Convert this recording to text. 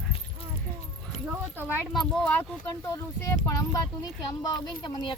જોવો તો વાડમાં બહુ આખું કંટોલું છે, પણ અંબાતું નથી. અંબાઓ ગઈ ને મને.